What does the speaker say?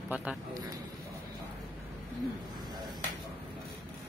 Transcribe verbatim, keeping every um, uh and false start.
Potan.